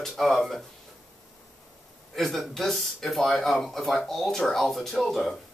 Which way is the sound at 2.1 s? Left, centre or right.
Centre.